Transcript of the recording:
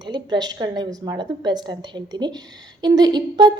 ಹೇಳಿ ಬ್ರಷ್ಗಳನ್ನ ಯೂಸ್ ಮಾಡೋದು ಬೆಸ್ಟ್ ಅಂತ ಹೇಳ್ತೀನಿ. ಇಂದು 20.